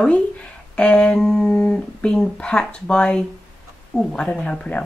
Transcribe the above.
And been packed by, ooh, I don't know how to pronounce.